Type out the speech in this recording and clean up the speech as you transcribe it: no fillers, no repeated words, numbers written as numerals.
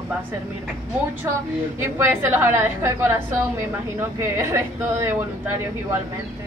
Va a servir mucho y pues se los agradezco de corazón, me imagino que el resto de voluntarios igualmente.